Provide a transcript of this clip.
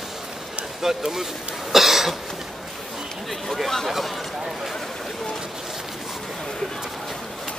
Don't move. Okay.